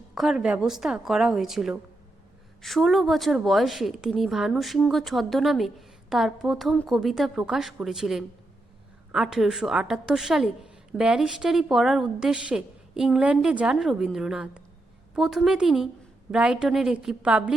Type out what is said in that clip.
শিক্ষার ব্যবস্থা করা হয়েছিল। 16 বছর বয়সে তিনি ভানুসিংহ ছদ্মনামে তার প্রথম কবিতা প্রকাশ করেছিলেন। 1878 সালে ব্যারিস্টারি পড়ার উদ্দেশ্যে ইংল্যান্ডে যান রবীন্দ্রনাথ। প্রথমে তিনি ব্রাইটনের একটি পাবলিক